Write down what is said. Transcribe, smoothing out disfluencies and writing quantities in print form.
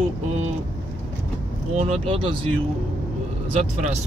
On odlazi, zatvara se.